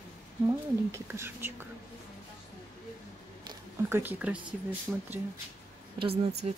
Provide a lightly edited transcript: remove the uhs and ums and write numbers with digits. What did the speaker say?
Маленький горшочек. Ой, какие красивые, смотри. Разноцветные.